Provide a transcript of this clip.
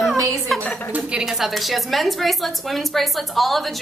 Amazing with getting us out there. She has men's bracelets, women's bracelets, all of the